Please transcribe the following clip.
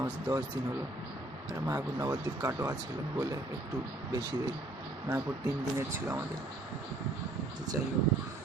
10 দিন হলো। আর মায়াপুর নবদ্বীপ কাটোয়া ছিল বলে একটু বেশি দেরি। মায়াপুর 3 দিনের ছিল আমাদের। তো যাই হোক।